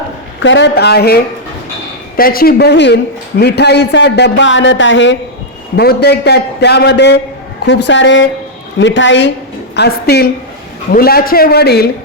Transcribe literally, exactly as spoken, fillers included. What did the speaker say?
करत आहे. त्याची बहीण मिठाईचा डब्बा आणत आहे. बहुतेक त्या त्यामध्ये खूप सारे मिठाई असतील. मुलाचे वडील.